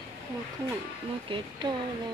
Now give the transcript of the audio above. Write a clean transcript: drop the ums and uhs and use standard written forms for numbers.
Muag khoom muag kev roj los.